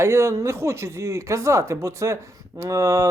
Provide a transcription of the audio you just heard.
А я не хочу їй казати, бо це.